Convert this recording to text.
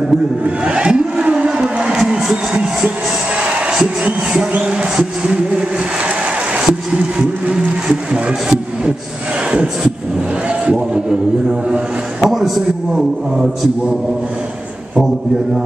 Really, you really remember 1966, 67, 68, 63, 6, no, that's too long ago, you know. I want to say hello to all the Vietnam.